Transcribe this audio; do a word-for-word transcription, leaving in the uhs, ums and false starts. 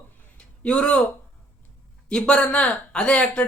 ಇವರು ಇಬ್ಬರನ್ನ ಅದೇ ಆಕ್ಟ್.